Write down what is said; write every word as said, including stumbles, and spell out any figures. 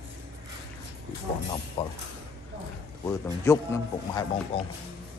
ពីរពាន់ដប់ប្រាំពីរ ធ្វើទាំងយប់ហ្នឹងពុកម៉ែបងប្អូន។